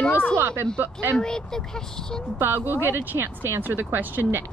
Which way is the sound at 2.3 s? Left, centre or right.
Right.